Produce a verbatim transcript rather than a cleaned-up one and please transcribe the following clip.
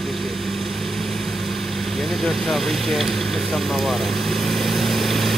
Yeni dört wyjdzie Nissan Navara.